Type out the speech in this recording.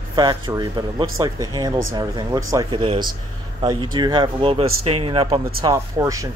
factory, but it looks like the handles and everything looks like it is. You do have a little bit of staining up on the top portion.